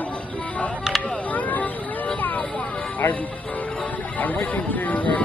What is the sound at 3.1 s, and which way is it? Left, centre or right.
Speech, left.